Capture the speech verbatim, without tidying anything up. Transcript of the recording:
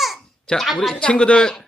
자, 우리 친구들.